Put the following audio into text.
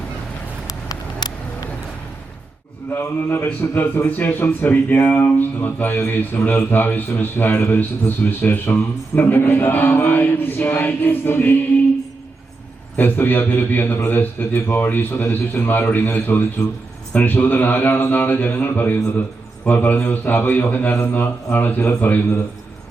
പിതാവിൽ പരിശുദ്ധ സുവിശേഷം ശ്രവിക്കാം. മത്തായി അറിയിച്ച നമ്മുടെ കർത്താവ് ഈശോ മിശിഹായുടെ പരിശുദ്ധ സുവിശേഷം. നമ്മുടെ കർത്താവായ മിശിഹായ്ക്ക് സ്തുതി. കൈസറിയ ഫിലിപ്പി എന്ന പ്രദേശത്തെത്തിയപ്പോൾ ഈശോ തന്റെ ശിഷ്യന്മാരോട് ഇങ്ങനെ ചോദിച്ചു, മനുഷ്യപുത്രൻ ആരാണെന്നാണ് ജനങ്ങൾ പറയുന്നത്? അവർ പറഞ്ഞു, സ്നാപക യോഹന്നാനെന്ന് ആണ് ചിലർ പറയുന്നത്.